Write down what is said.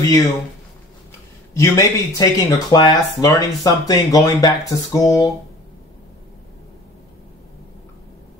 You may be taking a class, learning something, going back to school.